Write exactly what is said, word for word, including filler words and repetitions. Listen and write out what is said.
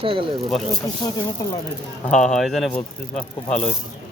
বস্তা। হ্যাঁ হ্যাঁ, এই জন্য বলছি, বাহ, খুব ভালো হয়েছে।